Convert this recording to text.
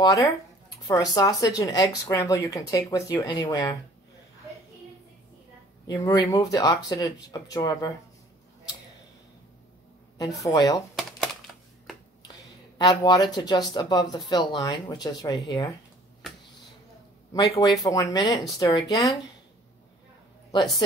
Water for a sausage and egg scramble you can take with you anywhere. You remove the oxygen absorber and foil. Add water to just above the fill line, which is right here. Microwave for 1 minute and stir again. Let sit.